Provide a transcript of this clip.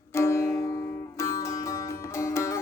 (no speech)